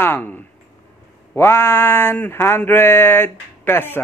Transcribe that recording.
100 pesos.